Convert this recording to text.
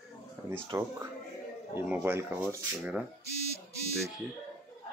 In stock. ये mobile covers वगैरह देखिए।